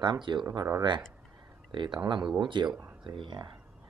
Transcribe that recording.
8 triệu rất là rõ ràng. Thì tổng là 14 triệu. Thì.